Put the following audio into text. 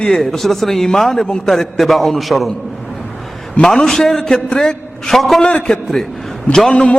দিয়ে রাসূলুল্লাহ ঈমান এবং তার ইত্তেবা অনুসরণ। মানুষের ক্ষেত্রে, সকলের ক্ষেত্রে জন্ম।